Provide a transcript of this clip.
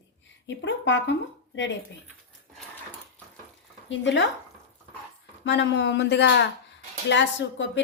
ఇప్పుడు పాకము రెడీ అయిపోయింది. ఇందులో మనము ముందుగా గ్లాసు కొబ్బరి.